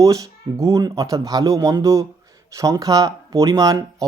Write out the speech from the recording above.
দোষ, গুণ অর্থাৎ ভালো মন্দ, সংখ্যা, পরিমাণ।